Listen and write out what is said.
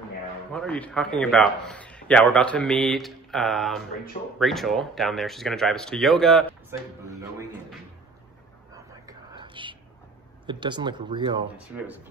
What are you talking about? Yeah, we're about to meet Rachel down there. She's going to drive us to yoga. It's like blowing in. Oh my gosh. It doesn't look real. Yesterday it was